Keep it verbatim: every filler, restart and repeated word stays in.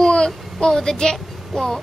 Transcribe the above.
Well, well, the da- well.